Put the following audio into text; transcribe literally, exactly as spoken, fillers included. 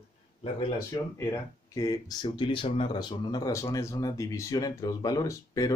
La relación era que se utiliza una razón. Una razón es una división entre dos valores, pero